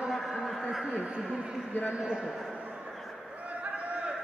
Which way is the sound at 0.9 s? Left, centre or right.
Right.